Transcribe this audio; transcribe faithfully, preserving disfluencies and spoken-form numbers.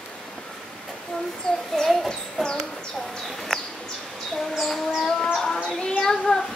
Bumper, bumper. So then where are all the other?